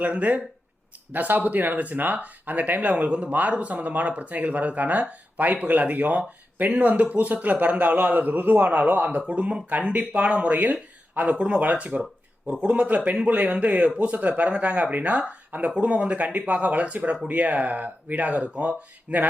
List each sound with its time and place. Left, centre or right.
0.0 s speech: right